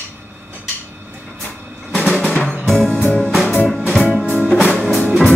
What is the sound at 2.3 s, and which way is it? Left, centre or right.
Music, centre.